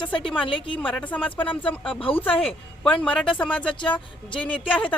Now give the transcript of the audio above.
याच्यासाठी मानले की मराठा समाज पण आमचा भाऊच आहे, पण मराठा समाजाच्या जे नेते आहेत.